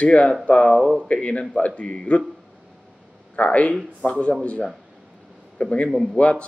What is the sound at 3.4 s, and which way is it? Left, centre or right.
Speech, left.